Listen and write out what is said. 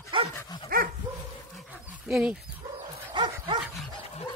Vieni.